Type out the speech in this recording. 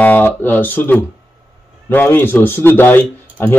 Sudu. Know what I mean? So Sudu dai, and he